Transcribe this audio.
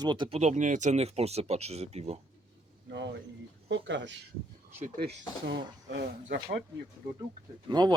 Złote, podobnie ceny jak w Polsce patrzę, że piwo. No i pokaż, czy też są zachodnie produkty. No.